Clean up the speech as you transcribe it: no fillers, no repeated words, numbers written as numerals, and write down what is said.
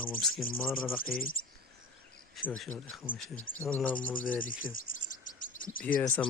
هو مسكين مرة باقي. شوف شوف الاخوان، شوف اللهم بارك، شوف بياسه.